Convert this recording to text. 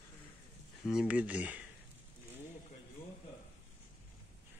Не біди.